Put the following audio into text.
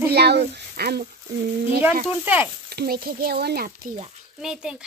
Iran turte. Mekhe ke on aptiwa. Meten.